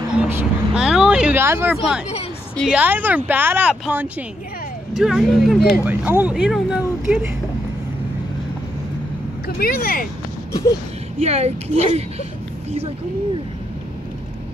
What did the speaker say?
I know you guys are You guys are bad at punching. Yeah. Dude, I'm not gonna go all in on that little kid. Come here then. Yeah. He's like, come here.